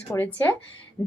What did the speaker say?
করেছে।